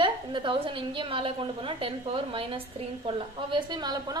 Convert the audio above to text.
இந்த 1000 இங்கேயும் மேலே கொண்டு போனால் 10 பவர் மைனஸ் 3ன்னு போடலாம். ஆப்வியஸ்லி மேலே போனால்.